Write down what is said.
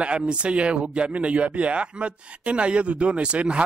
Aaminsan yahay hogaaminayo Abiy Axmed in ayadu doonayso in.